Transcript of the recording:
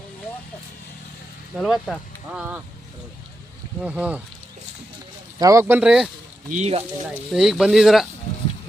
40? ಹಾಂ ಹಾಂ. ಯಾವಾಗ ಬನ್ರಿ? ಈಗ. ಈಗ ಬಂದಿದ್ದೀರ.